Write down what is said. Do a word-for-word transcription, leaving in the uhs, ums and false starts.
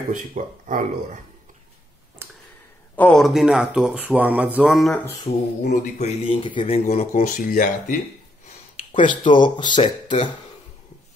Eccoci qua. Allora, ho ordinato su Amazon, su uno di quei link che vengono consigliati, questo set.